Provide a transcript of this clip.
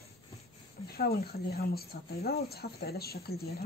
نحاول نخليها مستطيله وتحافظ على الشكل ديالها.